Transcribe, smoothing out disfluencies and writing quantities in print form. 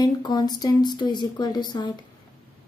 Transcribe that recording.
Constants to is equal to side.